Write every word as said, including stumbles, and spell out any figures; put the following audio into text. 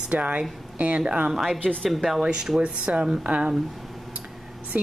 Die, and um, I've just embellished with some um,